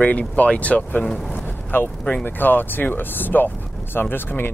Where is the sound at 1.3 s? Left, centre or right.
Left.